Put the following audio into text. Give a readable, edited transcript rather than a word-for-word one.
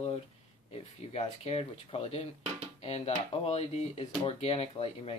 If you guys cared, which you probably didn't. And OLED is organic light emitting.